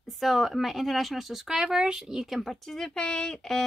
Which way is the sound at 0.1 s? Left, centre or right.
Centre.